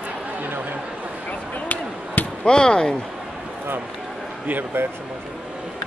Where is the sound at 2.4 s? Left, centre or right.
Left.